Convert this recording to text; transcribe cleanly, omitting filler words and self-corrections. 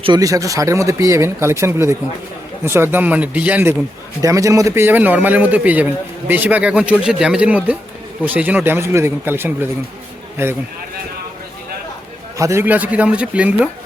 40, 160-এর মধ্যে পেয়ে যাবেন। কালেকশানগুলো দেখুন, সব একদম মানে ডিজাইন দেখুন, ড্যামেজের মধ্যে পেয়ে যাবেন, নর্মালের মধ্যে পেয়ে যাবেন। বেশিরভাগ এখন চলছে ড্যামেজের মধ্যে, তো সেই জন্য ড্যামেজগুলো দেখুন, কালেকশানগুলো দেখুন। হ্যাঁ দেখুন, হাতে যেগুলো আছে কী দাম রয়েছে প্লেনগুলো?